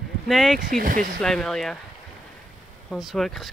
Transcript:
Nee, ik zie de visserslijn wel, ja. Anders word ik.